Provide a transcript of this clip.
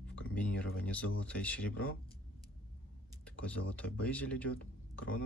В комбинировании золото и серебро. Такой золотой безель идет, крона.